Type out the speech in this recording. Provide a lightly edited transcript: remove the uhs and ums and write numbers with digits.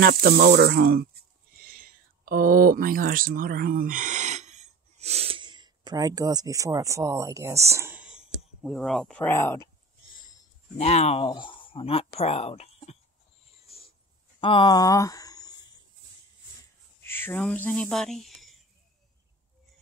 Up the motorhome. Oh my gosh, the motorhome. Pride goeth before a fall, I guess. We were all proud. Now, we're not proud. Aw. Shrooms, anybody?